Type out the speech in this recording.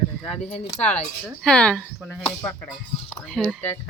आधी ह्यानी चाळायचं, पुन्हा ह्याने पकडायचं आणि त्या.